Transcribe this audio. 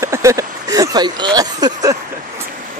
Like.